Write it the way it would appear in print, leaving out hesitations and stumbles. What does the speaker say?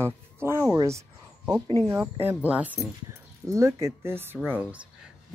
Flowers opening up and blossoming. Look at this rose.